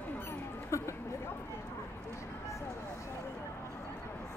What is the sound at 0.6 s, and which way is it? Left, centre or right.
Speech, left.